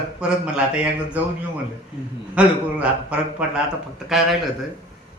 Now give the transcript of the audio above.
परत म्हणलं आता एकदा जाऊन येऊ म्हणलं. फरक पडला. आता फक्त काय राहिलं होतं.